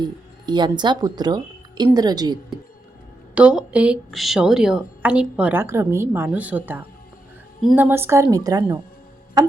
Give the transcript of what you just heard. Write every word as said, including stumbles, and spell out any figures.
यांचा पुत्र इंद्रजीत. तो एक शौर्य आणि पराक्रमी माणूस होता. नमस्कार मित्रांनो.